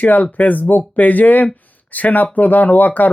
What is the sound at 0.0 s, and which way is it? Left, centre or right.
Speech, left.